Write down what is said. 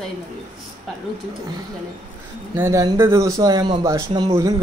ഞാൻ 2 ദിവസമായി അമ്മ ഭക്ഷണം പോലും.